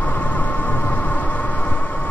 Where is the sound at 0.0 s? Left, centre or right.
Left.